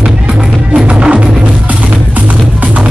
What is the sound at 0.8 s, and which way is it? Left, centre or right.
Music, right.